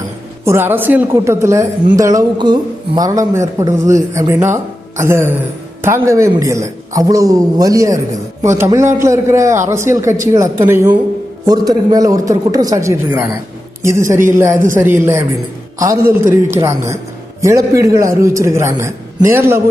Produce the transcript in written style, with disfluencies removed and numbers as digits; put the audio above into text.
ஒரு அரசியல் கூட்டத்தில் இந்த அளவுக்கு மரணம் ஏற்படுறது அப்படின்னா அதை தாங்கவே முடியலை, அவ்வளவு வலியாக இருக்குது. இப்போ தமிழ்நாட்டில் இருக்கிற அரசியல் கட்சிகள் அத்தனையும் ஒருத்தருக்கு மேலே ஒருத்தர் குற்றம் சாட்டிட்டு இருக்கிறாங்க. இது சரியில்லை, அது சரியில்லை அப்படின்னு ஆறுதல் தெரிவிக்கிறாங்க, இழப்பீடுகளை அறிவிச்சிருக்கிறாங்க. நேரில் போய்.